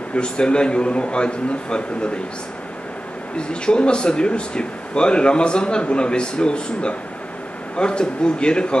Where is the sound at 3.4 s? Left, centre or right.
Left.